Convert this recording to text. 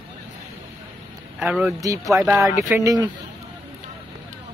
Aro deep Waiba defending.